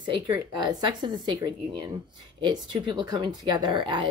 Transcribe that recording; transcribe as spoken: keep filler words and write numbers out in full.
Sacred, uh, sex is a sacred union. It's two people coming together as